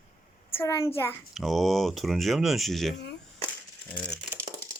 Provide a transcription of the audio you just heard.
Turuncu. Oo, turuncuya mı dönüşecek? Evet.